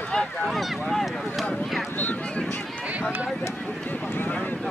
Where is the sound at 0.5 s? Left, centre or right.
Centre.